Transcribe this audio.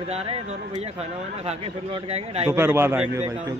जा रहे हैं दोनों भैया, खाना वाना खा के फिर लौट के आएंगे 2:30 बजे, फिर दोपहर बाद आएंगे भाई, देखते हैं काम। क्योंकि।